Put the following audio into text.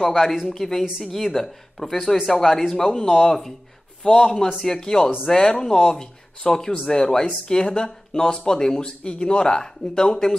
O algarismo que vem em seguida. Professor, esse algarismo é o 9. Forma-se aqui, ó, 0, 9. Só que o 0 à esquerda nós podemos ignorar. Então, temos